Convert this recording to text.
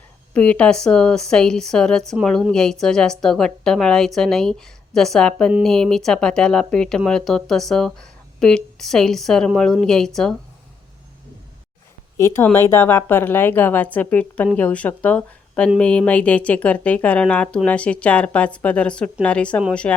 पीठ असं सैलसरच मळून घ्यायचं, जास्त घट्ट मळायचं नाही. जसं आपण नेहमी चपात्याला पीठ मळतो तसं पीठ सैलसर मळून घ्यायचं. इथं मैदा वापरला आहे, गव्हाचं पीठ पण घेऊ शकतो, पण मी मैद्याचे करते कारण आतून असे 4-5 पदर सुटणारे समोसे.